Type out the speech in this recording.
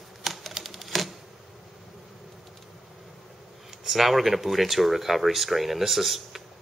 So now we're going to boot into a recovery screen, and this is